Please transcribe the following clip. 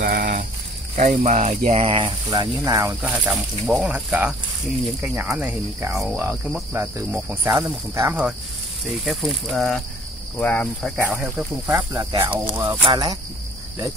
Là cây mà già là như thế nào mình có thể cạo 1/4 là hết cỡ, nhưng những cây nhỏ này thì mình cạo ở cái mức là từ 1/6 đến 1/8 thôi. Thì cái và phải cạo theo cái phương pháp là cạo 3 lát để.